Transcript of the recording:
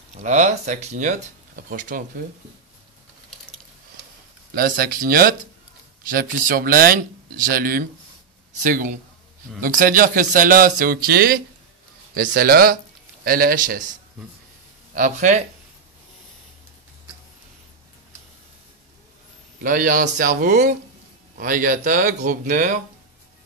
Voilà, ça clignote. Approche-toi un peu. Là, ça clignote. J'appuie sur blind, j'allume. C'est bon. Donc ça veut dire que celle-là, c'est ok. Mais celle-là, elle est HS. Après, là, il y a un servo, Regatta, Graupner.